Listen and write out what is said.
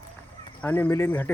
आणि मिलिंद घाटे.